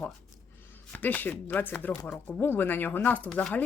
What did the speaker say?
2022 року. Був би на нього наступ взагалі.